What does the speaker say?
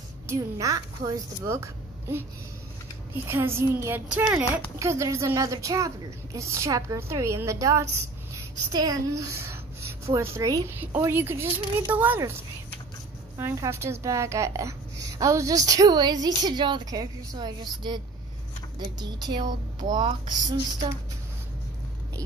Do not close the book because you need to turn it because there's another chapter. It's chapter 3, and the dots stands for 3, or you could just read the letter 3. Minecraft is back. I was just too lazy to draw the character, so I just did the detailed blocks and stuff.